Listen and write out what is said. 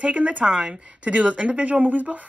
Taken the time to do those individual movies before.